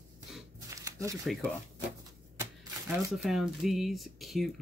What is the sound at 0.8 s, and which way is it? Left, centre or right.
Shuffling cards, centre.